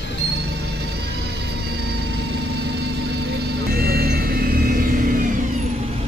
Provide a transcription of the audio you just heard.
(no speech)